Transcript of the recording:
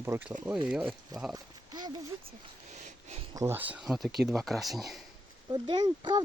Пройшло. Ой-ой-ой, багато. А, дивіться. Клас. Отакі два красені. Один правда.